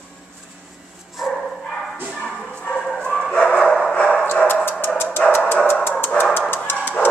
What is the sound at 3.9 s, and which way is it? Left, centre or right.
Dog, left.